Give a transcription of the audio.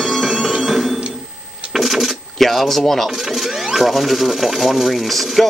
Yeah, that was a 1-up for 101 rings. Go!